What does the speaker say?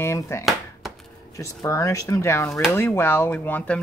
Same thing. Just burnish them down really well. We want them